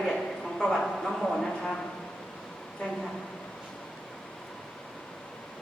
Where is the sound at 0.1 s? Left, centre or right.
Centre.